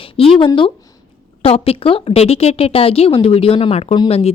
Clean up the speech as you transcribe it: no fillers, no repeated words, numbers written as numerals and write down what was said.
ಈ ಒಂದು topic dedicated ಆಗಿ ಒಂದು ವಿಡಿಯೋನ ಮಾಡ್ಕೊಂಡು ಬಂದಿದ್ದೀನಿ.